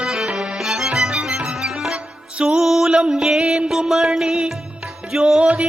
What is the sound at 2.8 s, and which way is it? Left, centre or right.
Mantra, centre.